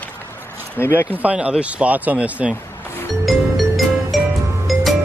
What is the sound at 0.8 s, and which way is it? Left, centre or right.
Speech, left.